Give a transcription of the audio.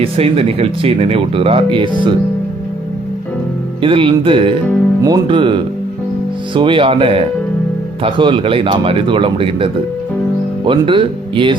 இசைந்த நிகழ்ச்சியை நினைவூட்டுகிறார் இயேசு. இதிலிருந்து மூன்று சுவையான தகவல்களை நாம் அறிந்து கொள்ள முடிகின்றது. ஒன்று, இயேசு.